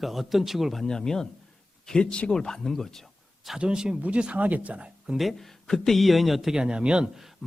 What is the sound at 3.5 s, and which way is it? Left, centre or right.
A man's voice, right.